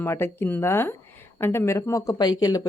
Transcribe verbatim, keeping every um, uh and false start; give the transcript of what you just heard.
అనమాట కింద. అంటే మిరప మొక్క పైకి వెళ్ళిపోయింది.